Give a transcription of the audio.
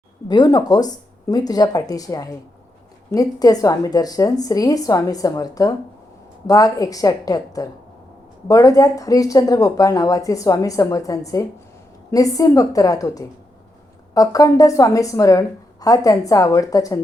भिवू नकोस, मी तुझ्या पाठीशी आहे. नित्य स्वामी दर्शन. श्री स्वामी समर्थ. भाग 178. बडोद्यात हरिश्चंद्र गोपाळ नावाचे स्वामी समर्थांचे निस्सीम भक्त राहत होते. अखंड स्वामीस्मरण हा त्यांचा आवडता छंद.